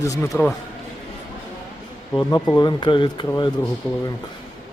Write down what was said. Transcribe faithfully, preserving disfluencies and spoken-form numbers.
З метро. Одна половинка відкриває другу половинку.